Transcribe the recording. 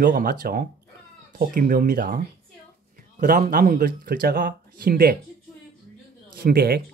묘가 맞죠? 토끼묘입니다. 그 다음 남은 글자가 흰백. 흰백.